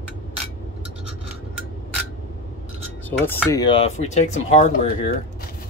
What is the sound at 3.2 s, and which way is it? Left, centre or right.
Speech, centre.